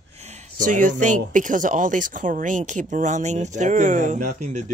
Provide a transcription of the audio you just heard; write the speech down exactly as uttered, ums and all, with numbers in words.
So, so you think know, because all this chlorine keep running that, through? That didn't have nothing to do.